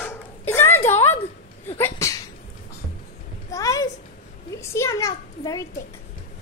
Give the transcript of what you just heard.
Is that a dog? Guys, you see I'm now very thick.